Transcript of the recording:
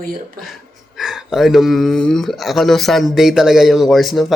Year pa. Ay, nung Sunday talaga yung worst, no?